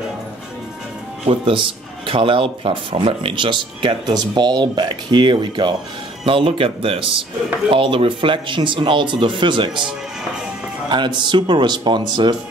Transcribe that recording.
With this Calel platform. Let me just get this ball back. Here we go. Now look at this. All the reflections and also the physics. And it's super responsive.